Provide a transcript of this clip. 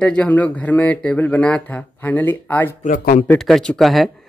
जो हम लोग घर में टेबल बनाया था फाइनली आज पूरा कंप्लीट कर चुका है।